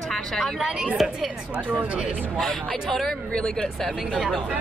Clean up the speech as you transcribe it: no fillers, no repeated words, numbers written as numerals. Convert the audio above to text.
Tasha, I'm learning some tips from Georgie. I told her I'm really good at surfing, but I'm not.